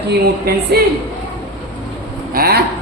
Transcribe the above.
কি উট পেন্সিল? হ্যাঁ।